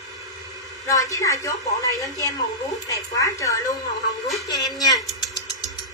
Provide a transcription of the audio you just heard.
Rồi chị nào chốt bộ này lên cho em màu ruốc đẹp quá trời luôn, màu hồng ruốc cho em nha.